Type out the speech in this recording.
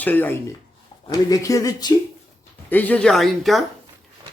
সেই আইনে আমি দেখিয়ে দিচ্ছি। এই যে যে আইনটা।